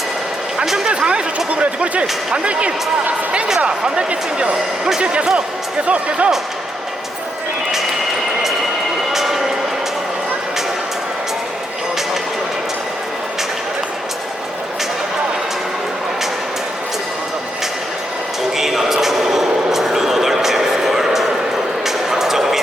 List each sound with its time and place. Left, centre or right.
0.9 s speech: right
9.1 s vehicle: centre
18.5 s a sound: centre